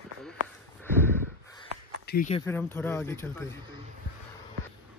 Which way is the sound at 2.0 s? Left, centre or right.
Left.